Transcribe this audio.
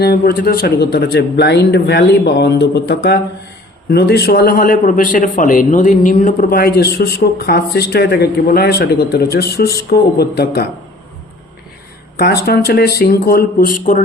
নামে পরিচিত? সঠিক উত্তর হচ্ছে ব্লাইন্ড ভ্যালি বা অন্ধ উপত্যকা। নদী সোয়াল হলে প্রবেশের ফলে নদীর নিম্ন প্রবাহে যে শুষ্ক খাত সৃষ্টি হয় তাকে কি বলা হয়? সঠিক উত্তর হচ্ছে শুষ্ক উপত্যকা। কাস্ট অঞ্চলে সিংহল পুষ্করণী।